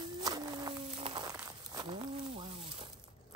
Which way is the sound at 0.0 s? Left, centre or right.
Centre.